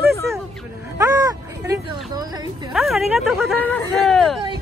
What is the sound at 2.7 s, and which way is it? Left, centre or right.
Speech, centre.